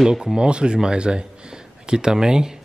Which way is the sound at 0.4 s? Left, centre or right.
Right.